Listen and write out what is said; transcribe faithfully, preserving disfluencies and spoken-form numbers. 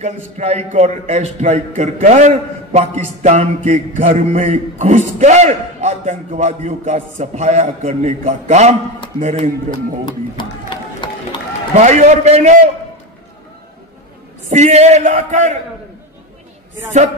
Strike और air strike कर कर पाकिस्तान के घर में घुसकर आतंकवादियों का सफाया करने का काम नरेंद्र मोदी जी। भाई और बहनों, सी ए ए लाकर।